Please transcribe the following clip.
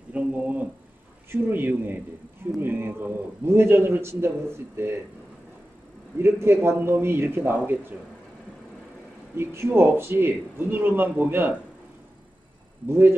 이런 공은 큐를 이용해야 돼요. 큐를 이용해서 무회전으로 친다고 했을 때 이렇게 간 놈이 이렇게 나오겠죠. 이 큐 없이 눈으로만 보면 무회전.